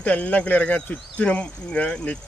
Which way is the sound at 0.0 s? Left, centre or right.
Left.